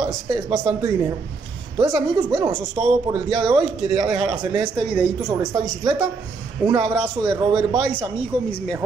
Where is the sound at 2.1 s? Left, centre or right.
Centre.